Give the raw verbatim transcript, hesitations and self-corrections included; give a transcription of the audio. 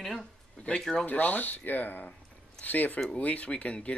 Now? We got Make your own grommet? this, yeah. See if at least we can get.